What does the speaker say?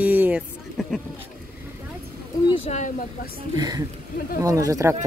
Уезжаем от вас. Вон уже трактор.